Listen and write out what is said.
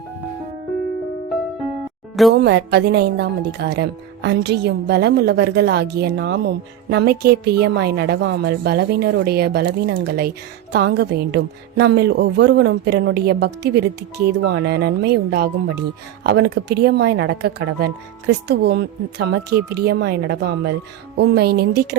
ரோமர் 15ஆம் அதிகாரம். அன்றியும் பலமுள்ளவர்களாகிய நாமும் நமக்கே பிரியமாய் நடவாமல் பலவீனருடைய பலவீனங்களை தாங்க வேண்டும். நம்மில் ஒவ்வொருவனும் பிறனுடைய பக்தி விருத்திக்கேதுவான நன்மை உண்டாகும்படி அவனுக்கு பிரியமாய் நடக்க கடவன். கிறிஸ்துவும் தமக்கே பிரியமாய் நடவாமல் உம்மை நிந்திக்கிற.